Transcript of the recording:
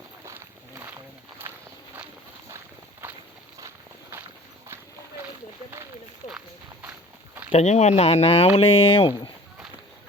ก็ยังว่าหน้าหนาวแล้ว